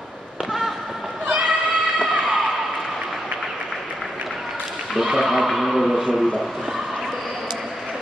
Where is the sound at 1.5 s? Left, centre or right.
Right.